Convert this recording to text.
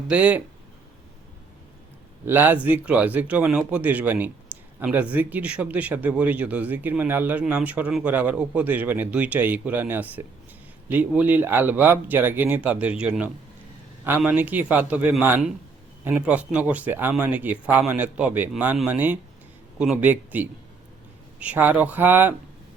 মধ্যে লা জিক্র, জিক্র মানে উপদেশবাণী। আমরা জিকির শব্দের সাথে পরিচিত। জিকির মানে আল্লাহর নাম স্মরণ করা, আবার উপদেশবাণী, দুইটাই কোরআনে আছে। লি উলিল আলবাব, যারা জ্ঞানী তাদের জন্য। আ মানে কি? ফা তবে মান, এখানে প্রশ্ন করছে। আ মানে কি? ফা মানে তবে, মান মানে কোনো ব্যক্তি। শারখা।